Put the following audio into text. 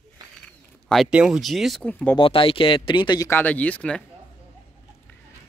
Aí tem os discos, vou botar aí que é 30 de cada disco, né?